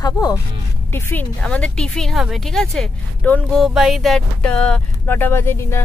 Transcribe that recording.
খাবো টিফিন, আমাদের টিফিন হবে, ঠিক আছে? Don't go by that 9টা বাজে ডিনার।